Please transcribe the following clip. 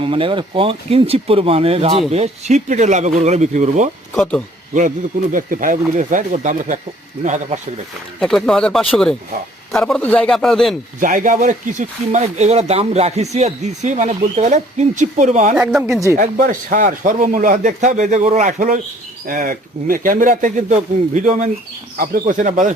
মানে এবার কিঞ্চিত পরিমাণে লাভে, চিপ রেটে লাভে গরুগুলো বিক্রি করবো। কত? এগুলো যদি কোনো ব্যক্তি ভাই বোন নিতে চায়, ওর দাম রাখবে 1,09,500 করে। 1,09,500 করে। হ্যাঁ। তারপর তো জায়গা আপনারা দেন। জায়গা আবার কিছু কি মানে এগুলো দাম রাখিছি আর দিছি, মানে বলতে গেলে কিঞ্চিত পরিমাণ। একদম কিঞ্চিত। একবার সার সর্বমূল্য। আর দেখতে হবে যে গরুর আসলে ক্যামেরাতে কিন্তু ভিডিও ম্যান আপনি করছেন না বাজার।